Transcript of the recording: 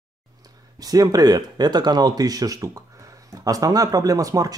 Всем привет, это канал 1000 штук. Основная проблема смарт.